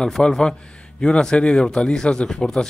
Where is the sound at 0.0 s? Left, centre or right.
Centre.